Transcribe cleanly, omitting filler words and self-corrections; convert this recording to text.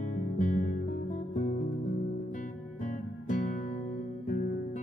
(no speech)